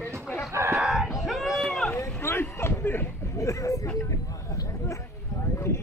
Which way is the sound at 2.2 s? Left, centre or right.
Left.